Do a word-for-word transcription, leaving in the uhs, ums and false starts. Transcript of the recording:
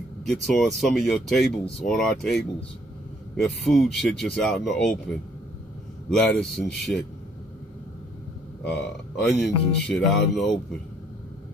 Gets on some of your tables, on our tables. Their food shit just out in the open. Lettuce and shit. Uh, onions and shit out in the open.